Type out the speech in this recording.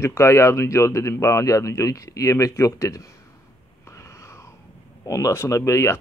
Çocuklara yardımcı ol dedim. Bana yardımcı ol. Hiç yemek yok dedim. Ondan sonra böyle yattım.